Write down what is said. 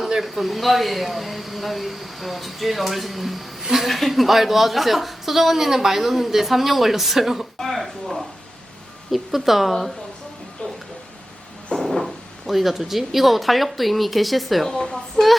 될 뿐. 동갑이에요. 네, 동갑이. 저 집주인 어르신. 말 놓아주세요. 소정 언니는 말 놓는데 3년 걸렸어요. 헐, 좋아. 이쁘다. 또. 어디다 두지? 이거 달력도 이미 게시했어요. 어, 봤어.